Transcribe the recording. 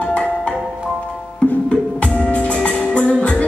Well, I'm